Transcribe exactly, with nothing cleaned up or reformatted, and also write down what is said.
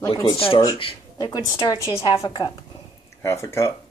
Liquid, Liquid starch. starch. Liquid starch is half a cup. Half a cup.